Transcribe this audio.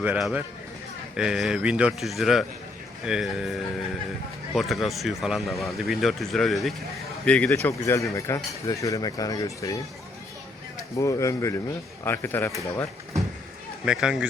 Beraber 1400 lira portakal suyu falan da vardı. 1400 lira ödedik. Birgi'de çok güzel bir mekan. Size şöyle mekanı göstereyim. Bu ön bölümü, arka tarafı da var. Mekan güzel.